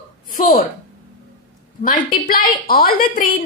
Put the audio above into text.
4. Multiply all the three